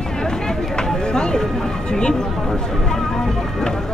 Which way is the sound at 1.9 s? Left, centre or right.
Left.